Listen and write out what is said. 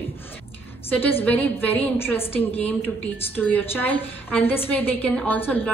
So it is very, very interesting game to teach to your child, and this way they can also learn.